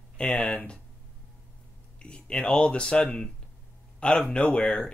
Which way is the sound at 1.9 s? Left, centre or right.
Left.